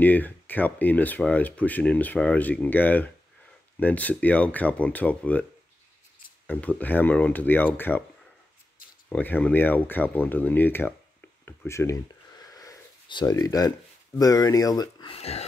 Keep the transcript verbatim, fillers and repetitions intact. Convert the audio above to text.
New cup in as far as, push it in as far as you can go, and then sit the old cup on top of it and put the hammer onto the old cup, like hammer the old cup onto the new cup to push it in, so you don't burr any of it.